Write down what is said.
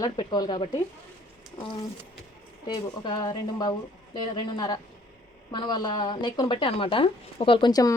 పెట్టుకోవాలి కాబట్టి టేబు ఒక 2.25 లేదా 2.5 మన వాళ్ళ నెక్కును బట్టి అనమాట. ఒకవేళ కొంచెం.